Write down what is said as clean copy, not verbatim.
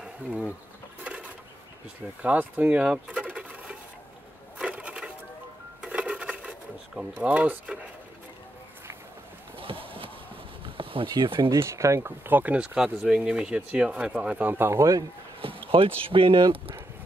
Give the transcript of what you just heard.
Ein bisschen Gras drin gehabt. Das kommt raus. Und hier finde ich kein trockenes Gras, deswegen nehme ich jetzt hier einfach ein paar Holzspäne.